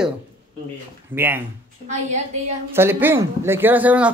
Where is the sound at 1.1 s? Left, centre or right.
Centre.